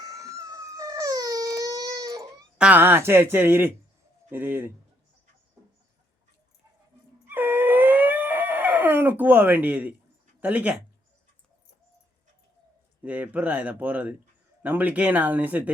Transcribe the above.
ஆ ஆ சரி சரி, இரு இரு இரு. கூவ வேண்டியது தள்ளிக்க. இதை எப்படிடா இதை போகிறது? நம்மளுக்கே 4 நிமிஷம்.